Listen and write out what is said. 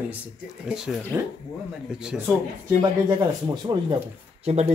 Ekiya. So kyembadde njagala, simo sobola ogindako kyembadde.